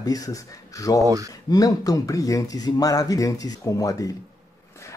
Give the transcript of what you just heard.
Cabeças jovens, não tão brilhantes e maravilhantes como a dele.